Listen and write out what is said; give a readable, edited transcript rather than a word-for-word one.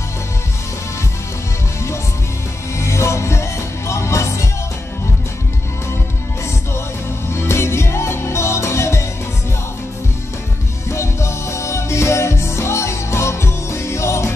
Dios mío, ten compasión. Estoy pidiendo clemencia. Yo también soy hijo tuyo.